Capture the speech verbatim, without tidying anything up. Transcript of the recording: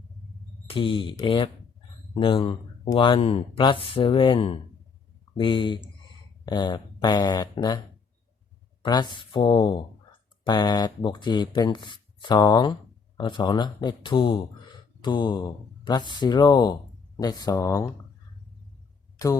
T F หนึ่ง one plus seven b เอ่อแปดนะ plus four แปดบวกสี่เป็นสองเอาสองนะ ได้ two two plus zero ได้สอง two.